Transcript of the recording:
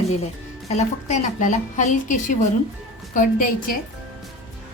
झालेलं आहे. त्याला फक्त आहे ना आपल्याला हलकेशी वरून कट द्यायचे.